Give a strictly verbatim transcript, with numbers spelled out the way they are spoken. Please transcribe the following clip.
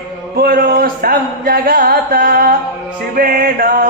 पुरुषं जगत शिवेन।